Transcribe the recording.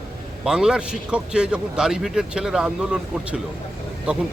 বাংলার শিক্ষক চেয়ে যখন দাড়িভিটের ছেলেরা আন্দোলন করছিল, তখন।